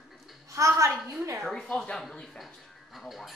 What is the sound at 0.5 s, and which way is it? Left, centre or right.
Speech, right.